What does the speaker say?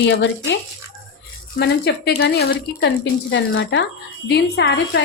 ఎవరికి మనం చెప్తే కానీ ఎవరికి కనిపించదు అనమాట. దీని శారీ ప్రైస్.